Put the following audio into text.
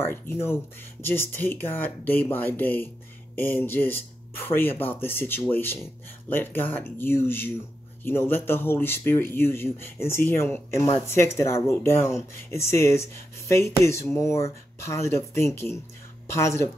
You know, just take God day by day and just pray about the situation. Let God use you. You know, let the Holy Spirit use you. And see here in my text that I wrote down, it says, faith is more positive thinking. Positive.